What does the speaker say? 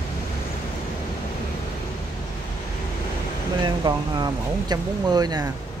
Bên em còn mẫu 140 nè.